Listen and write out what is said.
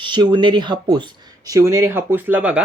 शिवनेरी हापूस. शिवनेरी हापूसला बघा.